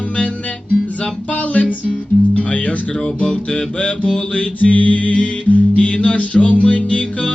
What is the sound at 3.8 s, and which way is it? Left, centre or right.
Music, left.